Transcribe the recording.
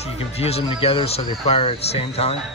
You can fuse them together so they fire at the same time.